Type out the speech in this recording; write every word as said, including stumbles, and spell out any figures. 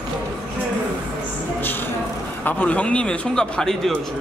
앞으로 형님의 손과 발이 되어줄.